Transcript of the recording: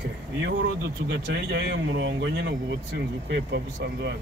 Iyo uhurudutse ugaca hirya y'uyu murongo nyine, ubwo uba utsinzwe, ukwepa usanzwe.